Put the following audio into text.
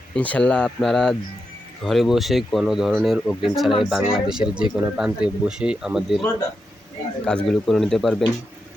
ইনশাল্লাহ আপনারা ঘরে বসে কোনো ধরনের অগ্রিম ছাড়াই বাংলাদেশের যে কোনো প্রান্তে বসেই আমাদের কাজগুলো করে নিতে পারবেন।